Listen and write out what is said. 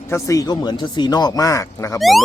ชัสซีก็เหมือนชัสซีนอกมากนะครับเหมือน